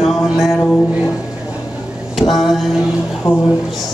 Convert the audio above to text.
On that old blind horse.